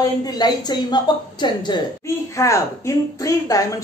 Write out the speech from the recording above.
Point ലൈ ചെയ്യുന്ന octant. We have in three dimension.